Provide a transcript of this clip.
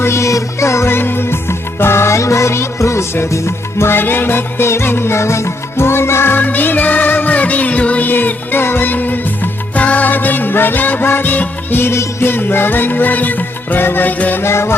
ഉയിർത്തവൻ, Calvary ക്രൂശതിൽ മരണത്തെ വെന്നവൻ, മൂന്നാം ദിനമതിൽ ഉയിർത്തവൻ, താതൻ വലഭാഗെ ഇരിക്കുന്നവൻ വരും പ്രവചന.